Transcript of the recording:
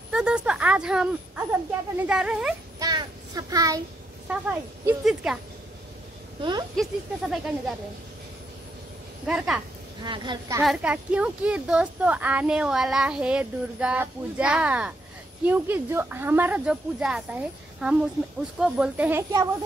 तो दोस्तों आज हम क्या करने जा रहे हैं? सफाई। सफाई किस चीज का? किस चीज का सफाई करने जा रहे हैं? घर का। हाँ, घर का। घर का, क्योंकि दोस्तों आने वाला है दुर्गा पूजा। क्योंकि जो हमारा जो पूजा आता है हम उसमें उसको बोलते हैं, क्या बोलते?